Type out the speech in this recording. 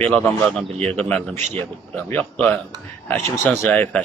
Belə adamlarla bir yerdə müəllim işləyə bilmirəm. Yaxud da həkimsən, zəif.